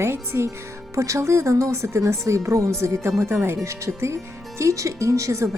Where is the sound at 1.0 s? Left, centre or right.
Right.